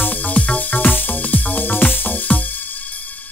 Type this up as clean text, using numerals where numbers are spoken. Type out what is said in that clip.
(no speech)